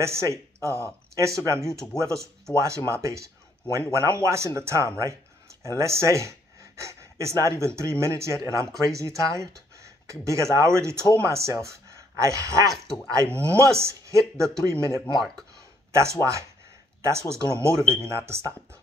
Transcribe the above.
Let's say Instagram, YouTube, whoever's watching my page, when I'm watching the time, right? And let's say it's not even 3 minutes yet and I'm crazy tired because I already told myself I must hit the 3-minute mark. That's why, that's what's gonna motivate me not to stop.